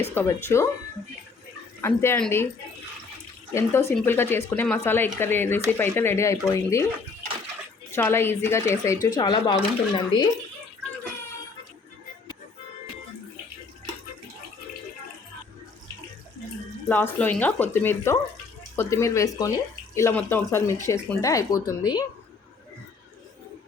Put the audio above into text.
చేసుకోవచ్చు. అంతే అండి, ఎంతో సింపుల్గా చేసుకునే మసాలా egg curry recipe అయితే రెడీ అయిపోయింది. చాలా ఈజీగా చేసేయచ్చు, చాలా బాగుంటుందండి. లాస్ట్లో ఇంకా కొత్తిమీర వేసుకొని ఇలా మొత్తం ఒకసారి మిక్స్ చేసుకుంటే అయిపోతుంది.